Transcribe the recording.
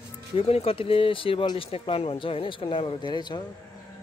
यो पनि कतिले silver snake plant भन्छ हैन, यसको नामहरू धेरै छ।